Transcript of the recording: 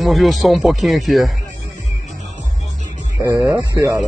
Vamos ouvir o som um pouquinho aqui. É, fera.